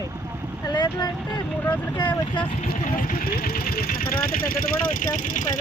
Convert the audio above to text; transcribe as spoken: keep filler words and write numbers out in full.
లేదు అంటే మూడు రోజులకే వచ్చేస్తుంది చిన్న స్కూటీ, ఆ తర్వాత పెద్దది కూడా వచ్చేస్తుంది. పది.